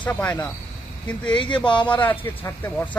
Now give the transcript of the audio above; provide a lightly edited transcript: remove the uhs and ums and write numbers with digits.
পায় না, কিন্তু এই যে বাবা মারা আজকে ছাড়তে ভরসা।